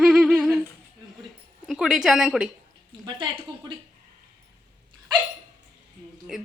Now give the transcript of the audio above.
ಕುಡಿ, ಕುಡಿ, ಚಂದಂಗೆ ಕುಡಿ. ಬಟ್ಟ ಎತ್ಕೊಂಡ್ ಕುಡಿ.